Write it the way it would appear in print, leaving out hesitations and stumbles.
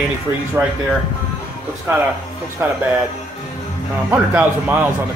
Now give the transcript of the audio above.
Antifreeze right there. Looks kind of bad. 100,000 miles on the